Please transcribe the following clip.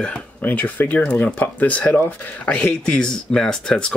Ranger figure. We're going to pop this head off. I hate these masked head sculpts.